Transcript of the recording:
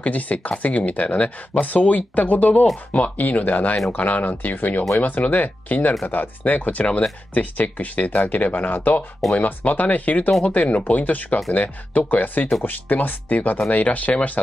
実績稼ぐみたいなね、まあそういったことも、まあいいのではないのかななんていうふうに思いますので、気になる方はですね、こちらもね、ぜひチェックしていただければなと思います。またね、ヒルトンホテルのポイント宿泊ね、どっか安いとこ知ってますっていう方ね、いらっしゃいました。